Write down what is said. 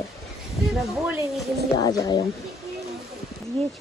मैं वो लेने के लिए आज आया हूँ। ये।